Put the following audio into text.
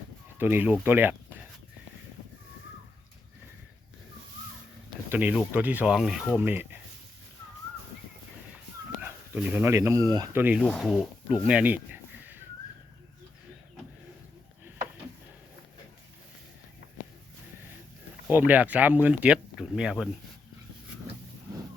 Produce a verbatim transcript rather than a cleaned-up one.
ตัวนี้ลูกตัวแรก ตัวนี้ลูกตัวที่สองนี่โคมนี่ ตัวนี้เพิ่นมาเล่นน้ำมูตัวนี้ลูกผู้ลูกแม่นี่ โคมแรกสามหมื่นเจ็ดจุดแม่เพิ่น